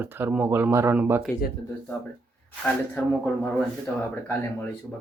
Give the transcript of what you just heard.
Thermocol મારવાનું બાકી છે. તો દોસ્તો, આપણે કાલે થર્મોકોલ મારવાનું છે, તો હવે આપણે કાલે મળીશું.